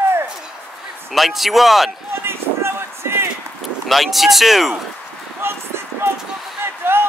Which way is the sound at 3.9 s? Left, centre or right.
Centre.